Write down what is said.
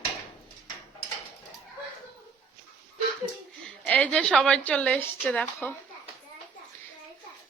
এই যে সবাই চলে এসছে দেখো।